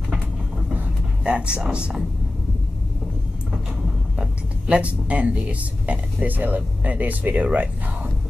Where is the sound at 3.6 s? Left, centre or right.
Centre.